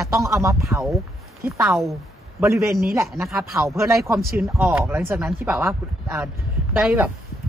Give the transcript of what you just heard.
ต้องเอามาเผาที่เตา บริเวณนี้แหละนะคะ เผาเพื่อไล่ความชื้นออก หลังจากนั้นที่แบบว่า ได้แบบ